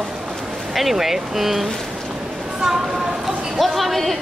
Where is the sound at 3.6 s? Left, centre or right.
Centre.